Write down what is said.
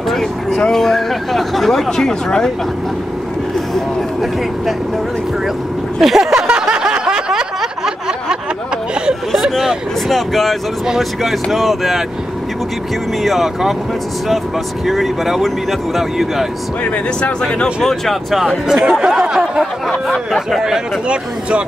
So, you like cheese, right? Okay, no, really, for real. Listen up, guys. I just want to let you guys know that people keep giving me compliments and stuff about security, but I wouldn't be nothing without you guys. Wait a minute, this sounds like a no blowjob talk. Sorry, I know it's a locker room talk.